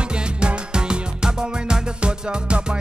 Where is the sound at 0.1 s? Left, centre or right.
Right.